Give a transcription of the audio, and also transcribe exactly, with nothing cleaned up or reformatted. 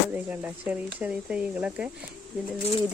കണ്ട ചെറിയ ചെറിയ തൈകളൊക്കെ ഇതിന്റെ വേര്.